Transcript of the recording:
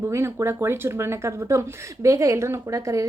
ಭುವಿನೂ ಕೂಡ ಕೋಳಿ ಚುರುಮುರಿನ ಕರೆದ್ಬಿಟ್ಟು ಬೇಗ ಎಲ್ಲರನ್ನೂ ಕೂಡ ಕರೀರಿ.